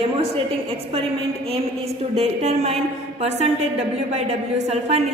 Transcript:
Demonstrating experiment aim is to determine percentage W by W.